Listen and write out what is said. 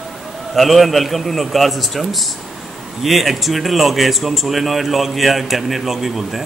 Hello and welcome to Navkar systems. ये actuator lock है, इसको हम सोलेनॉइड लॉक या कैबिनेट लॉक भी बोलते हैं।